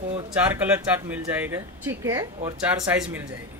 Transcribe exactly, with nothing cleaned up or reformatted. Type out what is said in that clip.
वो चार colour chart मिल जाएगा। ठीक है। और चार साइज मिल जाएगी।